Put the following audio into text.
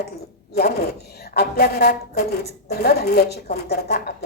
यामुळे आपल्या घरात कधीच धनधान्याची कमतरता आपल्या.